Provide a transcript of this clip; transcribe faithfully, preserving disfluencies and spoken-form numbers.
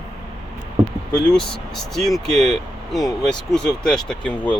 Плюс стінки, ну, весь кузов теж таким войлоком.